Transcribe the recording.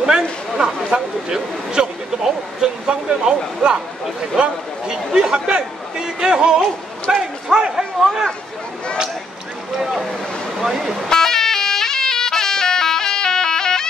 们南山独行，上面的毛，正方的毛，南部平安，天地合兵，地家好，兵财兴旺啊！